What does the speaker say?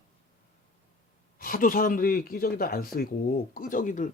하도 사람들이 끼적이다 안 쓰고 끄적이들.